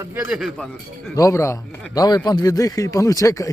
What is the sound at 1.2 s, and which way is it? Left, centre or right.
Speech, centre.